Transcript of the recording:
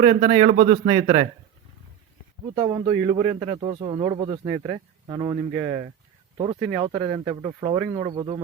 ಅಂತಲೇ ಹೇಳ್ಬೋದು ಸ್ನೇಹಿತರೆ. ಅದ್ಭುತ ಒಂದು ಇಳುವರಿ ಅಂತಲೇ ನೋಡ್ಬೋದು ಸ್ನೇಹಿತರೆ. ನಾನು ನಿಮಗೆ ತೋರಿಸ್ತೀನಿ ಯಾವ ಥರ ಇದೆ ಅಂತ ಹೇಳ್ಬಿಟ್ಟು. ಫ್ಲವರಿಂಗ್ ನೋಡ್ಬೋದು.